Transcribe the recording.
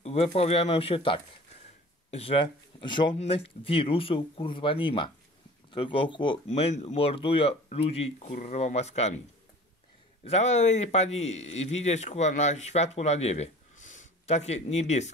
Wypowiadam się tak, że żadnych wirusów kurwa nie ma. Tylko my mordują ludzi kurwa maskami. Zaraz będzie pani widzieć kurwa na światło na niebie. Takie niebieskie.